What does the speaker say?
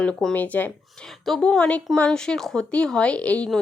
কমে যায়। তবুও অনেক মানুষের ক্ষতি হয় এই।